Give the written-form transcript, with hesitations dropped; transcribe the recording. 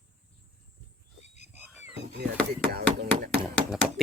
เนี่ยติดกาวตรงนี้นะ แล้วก็